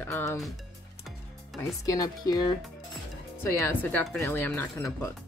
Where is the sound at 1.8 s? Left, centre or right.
Centre.